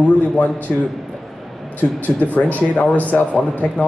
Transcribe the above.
Really want to differentiate ourselves on the technology.